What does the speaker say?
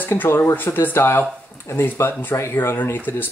This controller works with this dial and these buttons right here underneath the display.